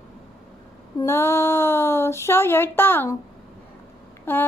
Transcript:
No. Show your tongue.